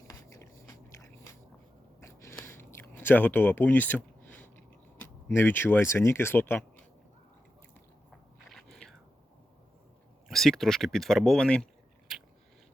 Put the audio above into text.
Ця готова повністю. Не відчувається ні кислота. Сік трошки підфарбований.